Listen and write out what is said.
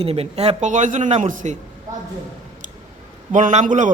নেবেন। হ্যাঁ, কয়জনের নাম উঠছে? বলো, নামগুলো বলো।